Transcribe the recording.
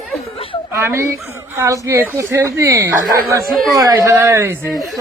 আমি কালকে তো শেষ দিন, দেখলাম শুক্রবার আইসা দাঁড়ায় রয়েছে।